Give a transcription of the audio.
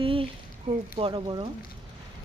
খুব বড় বড়।